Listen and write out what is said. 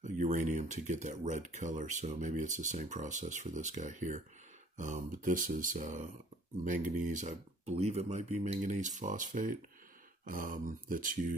uranium to get that red color. So maybe it's the same process for this guy here. But this is manganese. I believe it might be manganese phosphate that's used.